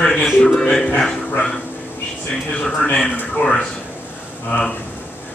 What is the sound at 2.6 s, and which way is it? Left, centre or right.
Speech, left.